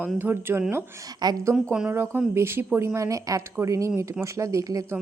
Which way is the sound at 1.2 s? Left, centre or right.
Right.